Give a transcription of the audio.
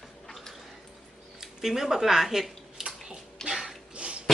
ฝีมือบักหลาเฮ็ด